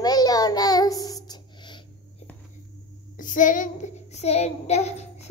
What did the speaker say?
Honest, said.